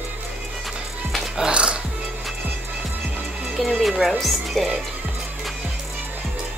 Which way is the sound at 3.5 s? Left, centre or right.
Centre.